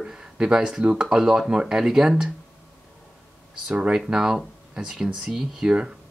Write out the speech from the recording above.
Device look a lot more elegant. So right now, as you can see here,